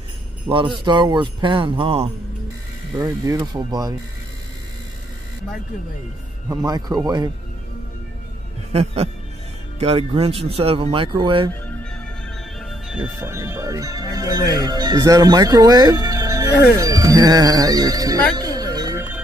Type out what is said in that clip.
A lot of Star Wars pen, huh? Very beautiful, buddy. Microwave. A microwave. Got a Grinch inside of a microwave? You're funny, buddy. Microwave. Is that a microwave? Yeah. Yeah, you're cute. Microwave.